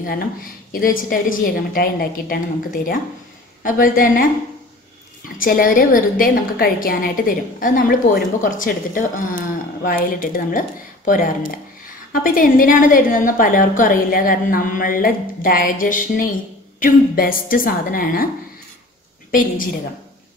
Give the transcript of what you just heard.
കാരണം ഇത് വെച്ചിട്ട് അവർ ജീരകമിഠായി ഉണ്ടാക്കിയിട്ടാണ് നമുക്ക് തരിക. അതുപോലെ തന്നെ ചിലവർ വെറുതെ നമുക്ക് കഴിക്കാനായിട്ട് തരും. അത് നമ്മൾ പോരുമ്പോൾ കുറച്ചെടുത്തിട്ട് വായിലിട്ടിട്ട് നമ്മൾ പോരാറുണ്ട്. അപ്പോൾ ഇത് എന്തിനാണ് തരുന്നതെന്ന് പലർക്കും അറിയില്ല. കാരണം നമ്മളുടെ ഡൈജഷന് ഏറ്റവും ബെസ്റ്റ് സാധനമാണ് പെരിഞ്ജീരകം.